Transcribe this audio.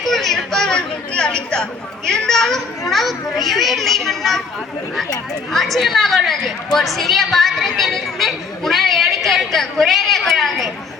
இருப்பவர்களுக்கு அளித்தார். இருந்தாலும் உணவு குறையவே இல்லை மன்னா. ஆச்சரியமாக உள்ளது. ஒரு சிறிய பாத்திரத்திலிருந்து உணவை எடுக்க எடுக்க குறையவே குறையாது.